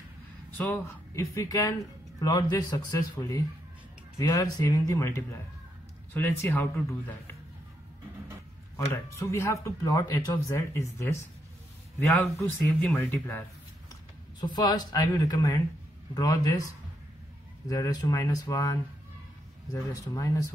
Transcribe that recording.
So if we can plot this successfully, we are saving the multiplier. So let's see how to do that. Alright, so we have to plot h of z is this. We have to save the multiplier. So first I will recommend draw this z raised to minus 1, z raised to minus